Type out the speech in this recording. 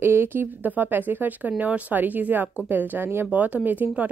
एक ही दफ़ा पैसे खर्च करने और सारी चीज़ें आपको मिल जानी है। बहुत अमेजिंग।